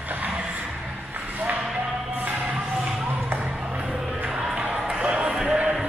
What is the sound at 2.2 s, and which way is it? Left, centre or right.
Music, right.